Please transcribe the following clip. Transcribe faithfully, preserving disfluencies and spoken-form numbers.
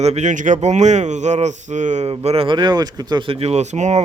Пітюнчика помив, зараз е, бере горілочку, це все діло смалить.